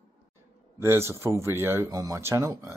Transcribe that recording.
There's a full video on my channel.